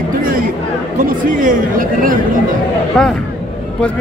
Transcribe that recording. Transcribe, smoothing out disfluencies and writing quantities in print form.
Victoria, ¿y cómo sigue la carrera de Gronda? Pues.